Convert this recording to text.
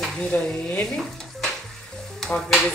Vira ele. Ó, que beleza.